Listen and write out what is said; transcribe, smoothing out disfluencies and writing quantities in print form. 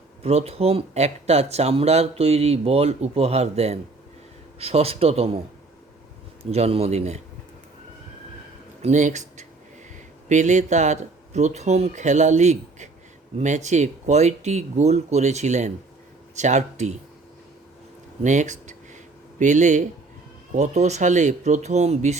প্রথম একটা চামড়ার তৈরি বল উপহার দেন? ষষ্ঠতম জন্মদিনে। নেক্সট, পেলে তার প্রথম খেলা লিগ ম্যাচে কয়টি গোল করেছিলেন? চারটি। নেক্সট, পেলে কত সালে প্রথম?